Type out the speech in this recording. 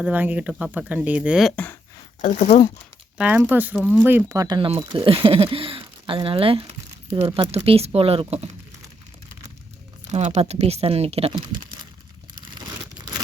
அது வாங்கிக்கிட்டோம் பாப்பாக்காண்டி இது. அதுக்கப்புறம் பேம்பர்ஸ் ரொம்ப இம்பார்ட்டன்ட் நமக்கு. அதனால் இது ஒரு 10 பீஸ் போல் இருக்கும். ஆமாம், 10 பீஸ் தான் நினைக்கிறேன்.